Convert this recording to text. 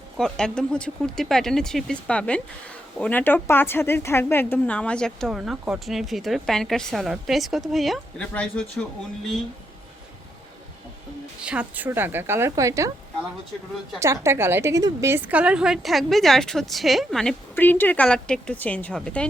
একদম হচ্ছে কুর্তি প্যাটার্নে থ্রি পিস পাবেন। ওনাটাও 5 হাতের থাকবে, একদম নামাজ একটা ওড়না কটনের ভিতরে, প্যান কার্ড সালোয়ার। Price কত ভাইয়া? এটা প্রাইস হচ্ছে অনলি 700 টাকা। কালার কয়টা? কালার হচ্ছে টোটাল চারটা কালার। এটা কিন্তু বেস কালার হয়ে থাকবে, জাস্ট হচ্ছে মানে প্রিন্টের কালারটা একটু চেঞ্জ হবে, তাই?